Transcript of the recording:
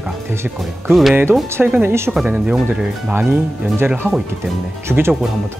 되실 거예요. 그 외에도 최근에 이슈가 되는 내용들을 많이 연재를 하고 있기 때문에 주기적으로 한번 더